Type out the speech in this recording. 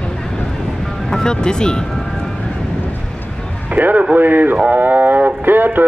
I feel dizzy. Canter, please. All canter.